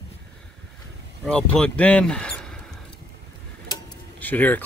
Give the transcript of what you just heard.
We're all plugged in. Should hear a